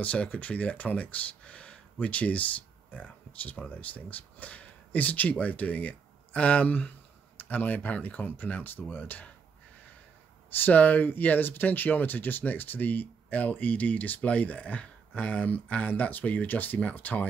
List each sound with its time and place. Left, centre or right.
0.0 s speech: centre
10.6 s speech: left